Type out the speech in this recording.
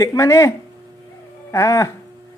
Tikman eh. Ah.